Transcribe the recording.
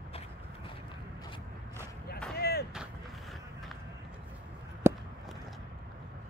Yasin.